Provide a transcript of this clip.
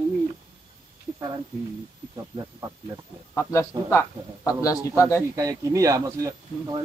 Ini kisaran di 13-14 ya. 14 juta. 14 juta guys. Kayak gini ya maksudnya. Kalau